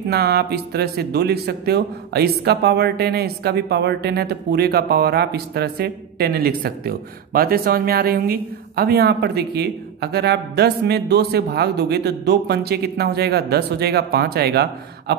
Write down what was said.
कितना आप इस तरह से 2 लिख सकते हो, और इसका पावर 10 है, इसका भी पावर 10 है, तो पूरे का पावर आप इस तरह से 10 लिख सकते हो। बातें समझ में आ रही होंगी। अब यहाँ पर देखिए, अगर आप 10 में 2 से भाग दोगे तो 2 पंचे कितना हो जाएगा, 10 हो जाएगा, 5 आएगा। अब